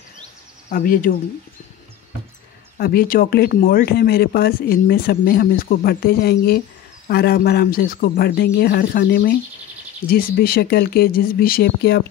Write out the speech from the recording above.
अब ये chocolate mould है मेरे पास, इनमें सब में हम इसको भरते जाएंगे। आराम आराम से इसको भर देंगे हर खाने में, जिस भी शक्ल के, जिस भी शेप के आप।